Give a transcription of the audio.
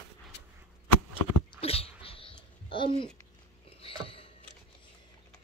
Okay.